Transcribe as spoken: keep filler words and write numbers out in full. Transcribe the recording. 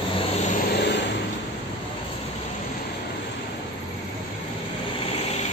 (no speech)